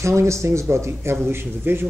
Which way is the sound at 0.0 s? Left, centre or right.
Right.